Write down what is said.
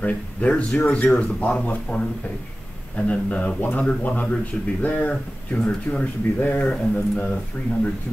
Right? There's 0, 0 is the bottom left corner of the page. And then 100, 100 should be there, 200, 200 should be there, and then 300,